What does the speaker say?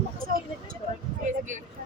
Sige, sige.